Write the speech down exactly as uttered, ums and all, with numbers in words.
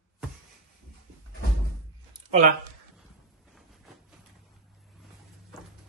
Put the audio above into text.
Hola.